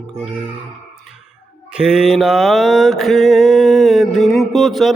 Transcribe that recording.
করে। খেয়ে না খেয়ে দিন প্রচার।